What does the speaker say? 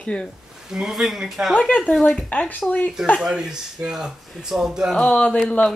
Cute. Moving the cat. Look at, they're like actually. They're buddies. Yeah, it's all done. Oh, they love.